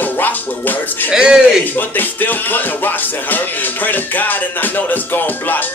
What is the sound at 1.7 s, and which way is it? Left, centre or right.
Music, left.